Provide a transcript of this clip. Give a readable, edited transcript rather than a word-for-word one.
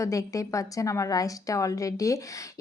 তো দেখতেই পাচ্ছেন আমার রাইসটা অলরেডি।